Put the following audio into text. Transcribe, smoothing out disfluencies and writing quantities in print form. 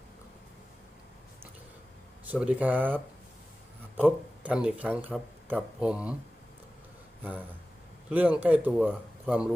สวัสดีครับ พบกันอีกครั้งครับกับผม เรื่องใกล้ตัวความรู้